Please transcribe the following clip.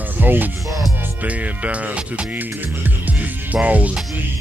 Holding, stand down to the end, just ballin'.